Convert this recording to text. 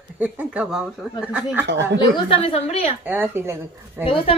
Acabamos. ¿A que sí? ¿Le gusta mi sombrilla? Ah, sí, le gusta. ¿Le gusta?